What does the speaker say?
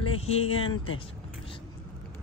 Gigantescos.